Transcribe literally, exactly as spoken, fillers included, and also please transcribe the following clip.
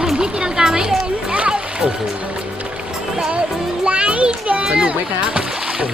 เห็นพี่ตีลังกาไหม โอ้โห สนุกไหมครับ